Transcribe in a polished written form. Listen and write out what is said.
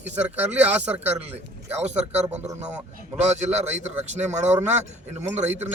ಈ ಸರ್ಕಾರ ಇರಲಿ, ಆ ಸರ್ಕಾರ ಇರಲಿ, ಯಾವ ಸರ್ಕಾರ ಬಂದರೂ ನಾವು ಮುಲಾಜಿಲ್ಲ, ರೈತರ ರಕ್ಷಣೆ ಮಾಡೋರ್ನ. ಇನ್ನು ಮುಂದೆ ರೈತರನ್ನ.